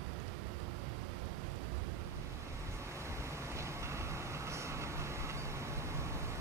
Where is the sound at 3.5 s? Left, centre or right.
Right.